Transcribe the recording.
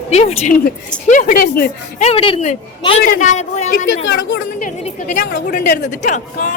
എവിടെ ഇരുന്ന്, എവിടെ ഇരുന്ന്, എവിടെ ഇരുന്ന്? ഇക്കക്കാടെ കൂടെ ഉണ്ടായിരുന്നില്ല. ഇക്കൊക്കെ ഞങ്ങളെ കൂടെ ഉണ്ടായിരുന്നത് ട്ടോ.